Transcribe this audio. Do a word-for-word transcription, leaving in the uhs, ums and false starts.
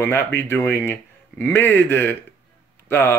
Will not be doing mid uh,